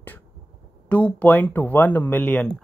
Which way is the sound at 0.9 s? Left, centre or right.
Centre.